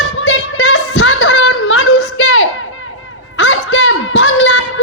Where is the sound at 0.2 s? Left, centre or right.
Left.